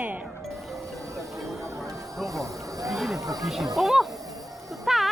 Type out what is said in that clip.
저거 봐. 귀신 있어, 귀신. 어머! 좋다.